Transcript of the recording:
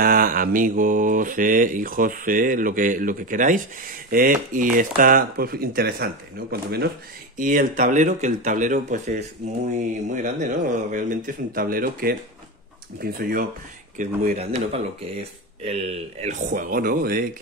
Amigos, hijos, lo que queráis, y está pues interesante, ¿no? Cuanto menos. Y el tablero, que el tablero pues es muy, muy grande, ¿no? Realmente es un tablero que pienso yo que es muy grande, ¿no? Para lo que es el juego, ¿no?